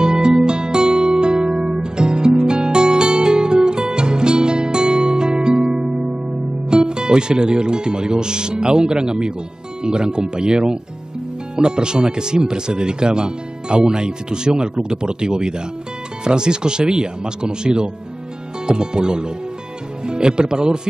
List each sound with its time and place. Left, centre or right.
0.0 s music: right
6.7 s speech: right